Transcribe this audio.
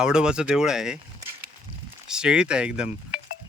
आवडोबाचं देऊळ आहे, शेळीत आहे एकदम.